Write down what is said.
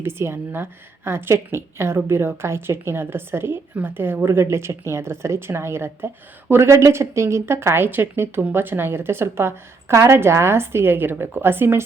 ಬಿಸಿ ಅನ್ನ, ಚಟ್ನಿ, ರುಬ್ಬಿರೋ ಕಾಯಿ ಚಟ್ನಿನಾದರೂ ಸರಿ, ಮತ್ತು ಹುರ್ಗಡ್ಲೆ ಚಟ್ನಿ ಆದರೂ ಸರಿ ಚೆನ್ನಾಗಿರುತ್ತೆ. ಹುರ್ಗಡ್ಲೆ ಚಟ್ನಿಗಿಂತ ಕಾಯಿ ಚಟ್ನಿ ತುಂಬ ಚೆನ್ನಾಗಿರುತ್ತೆ. ಸ್ವಲ್ಪ ಖಾರ ಜಾಸ್ತಿಯಾಗಿರಬೇಕು. ಹಸಿಮೆಣ್ಸಿನ.